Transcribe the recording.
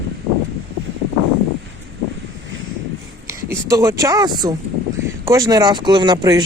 І з того часу, кожен раз, коли вона приїжджає,